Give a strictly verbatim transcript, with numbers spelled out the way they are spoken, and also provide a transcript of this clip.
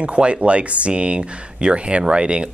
Quite like seeing your handwriting.